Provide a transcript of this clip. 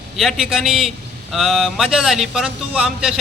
या ठिकाणी मजा झाली, परंतु आमच्या.